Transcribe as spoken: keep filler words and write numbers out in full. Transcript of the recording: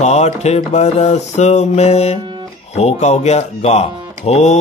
साठ बरस में हो का हो गया गा हो।